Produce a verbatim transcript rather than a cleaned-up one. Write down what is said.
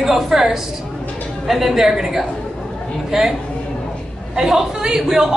Go first, and then they're gonna go. Okay? And hopefully we'll.